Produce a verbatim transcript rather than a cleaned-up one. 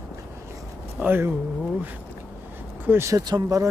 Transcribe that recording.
아유, 그 새찬바람.